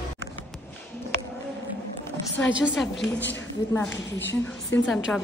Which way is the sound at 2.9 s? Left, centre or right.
Left.